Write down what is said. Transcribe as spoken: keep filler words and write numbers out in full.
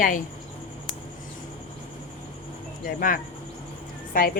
ญ่ ใหญ่มาก ใส่ไป